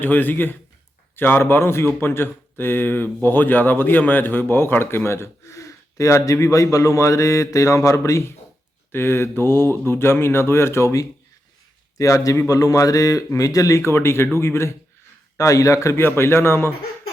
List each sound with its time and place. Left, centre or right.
0.0 s a man's voice: left
11.9 s a man's voice: left